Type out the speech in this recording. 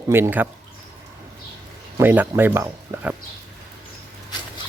มิลครับ ไม่หนักไม่เบานะครับ